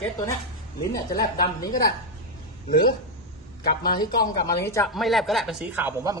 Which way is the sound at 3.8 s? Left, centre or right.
Centre.